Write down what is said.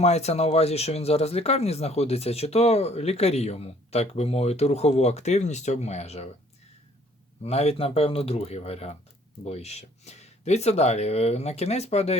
Мається на увазі, що він зараз в лікарні знаходиться, чи то лікарі йому, так би мовити, рухову активність обмежили. Навіть, напевно, другий варіант ближче. Дивіться далі. На кінець падає.